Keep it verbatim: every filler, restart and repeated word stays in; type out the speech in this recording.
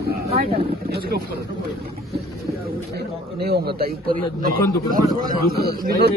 नहीं होगा ताई, ऊपर। दुकान दुकान.